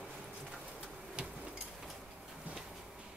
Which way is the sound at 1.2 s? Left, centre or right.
Centre.